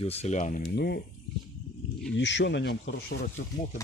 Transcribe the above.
С лианами. Ну, еще на нем хорошо растет мох.